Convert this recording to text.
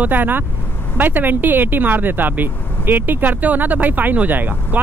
होता है ना भाई, 70-80 मार देता। अभी 80 करते हो ना तो भाई फाइन हो जाएगा।